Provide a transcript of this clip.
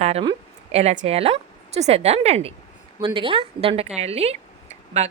కారం ఎలా చేయాలో చూసేద్దాం రండి. ముందుగా దొండకాయల్ని బాగా